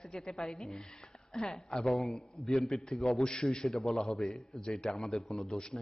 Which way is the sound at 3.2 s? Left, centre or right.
Left.